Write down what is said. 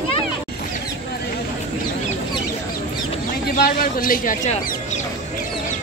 बार बार बोल चाचा।